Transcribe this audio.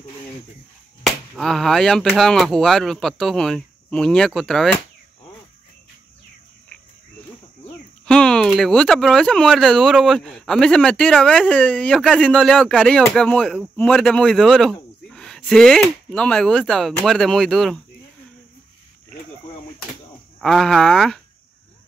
Ajá, ya empezaron a jugar los patojos con el muñeco otra vez. Le gusta, pero ese muerde duro, vos. A mí se me tira a veces, yo casi no le hago cariño, que muerde muy duro. Sí, no me gusta, muerde muy duro. Ajá.